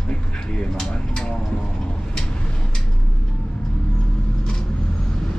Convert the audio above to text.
はい、曲がります。